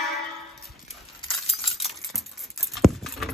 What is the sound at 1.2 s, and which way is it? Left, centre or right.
Keys jangling, centre.